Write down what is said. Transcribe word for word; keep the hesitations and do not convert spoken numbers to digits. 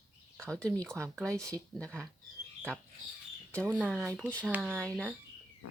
เขาจะมีความใกล้ชิดนะคะ กับ เจ้านายผู้ชายนะ